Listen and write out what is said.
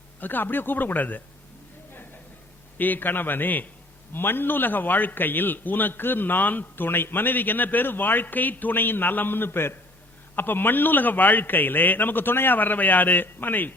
அதுக்கு அப்படியே கூப்பிடக்கூடாது. ஏ கணவனே, மண்ணுலக வாழ்க்கையில் உனக்கு நான் துணை. மனைவிக்கு என்ன பேரு? வாழ்க்கை துணை நலம்னு பேர். அப்ப மண்ணுலக வாழ்க்கையிலே நமக்கு துணையா வர்றவ யாரு? மனைவி.